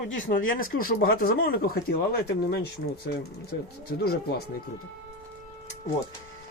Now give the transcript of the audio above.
Дійсно, я не скажу, що багато замовників хотіло, але тим не менш, ну, це дуже класно і круто. Вот.